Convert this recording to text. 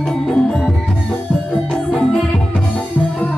Sekarang.